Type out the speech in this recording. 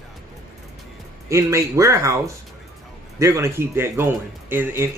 inmate warehouse, they're going to keep that going. And